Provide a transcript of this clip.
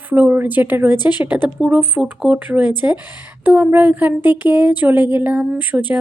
Floor যেটা রয়েছে সেটাতে পুরো ফুড কোর্ট রয়েছে। তো আমরা ওইখান থেকে চলে গেলাম সোজা।